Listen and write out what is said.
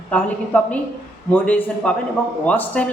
তাহলে কিন্তু আপনি মনিটাইজেশন পাবেন এবং ওয়াচ টাইম।